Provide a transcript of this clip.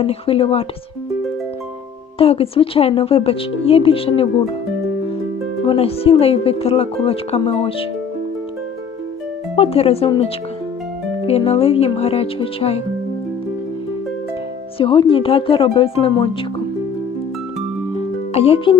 Не хвилюватись. Так, звичайно, вибач, я більше не буду. Вона сіла і витерла кулачками очі. От і розумничка. Він налив їм гарячого чаю. Сьогодні тато робив з лимончиком. А як він